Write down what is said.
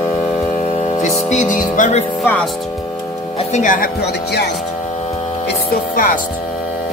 The speed is very fast. I think I have to adjust. It's so fast.